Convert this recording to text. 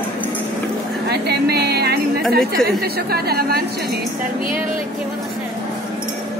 אני מנסה לצלם את השוקולד הלבן שלי. תלמי לכיוון אחר.